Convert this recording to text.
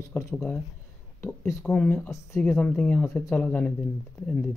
कर चुका है, तो इसको हमें 80 के समथिंग यहाँ से चला जाने देते।